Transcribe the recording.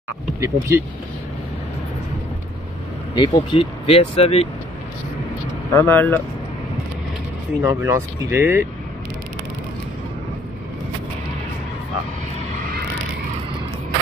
Les pompiers. Les pompiers VSAV. Pas mal. Une ambulance privée. Ah.